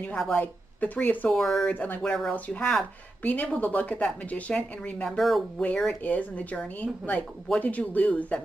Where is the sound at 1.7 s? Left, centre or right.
Left.